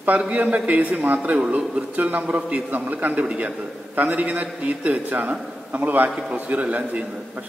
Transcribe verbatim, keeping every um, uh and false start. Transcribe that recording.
Spur ഗിയറിന്റെ കേസിൽ മാത്രമേ ഉള്ളൂ virtual number of teeth നമ്മൾ കണ്ടുപിടിക്കാത്തത്. തന്നിരിക്കുന്ന ടീത്ത് വെച്ചാണ് നമ്മൾ ബാക്കി പ്രൊസീജിയർ എല്ലാം ചെയ്യുന്നത്. പക്ഷെ.